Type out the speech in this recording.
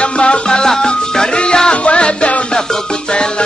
Mbao kala gari yango e ɓewnda fogu tela.